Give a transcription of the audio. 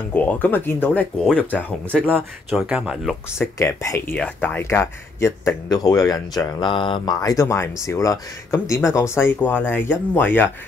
果，咁啊見到咧果肉就係紅色啦，再加埋綠色嘅皮啊，大家一定都好有印象啦，買都買唔少啦。咁點解講西瓜呢？因為啊，